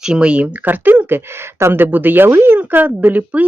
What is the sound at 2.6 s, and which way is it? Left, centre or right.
Speech, right.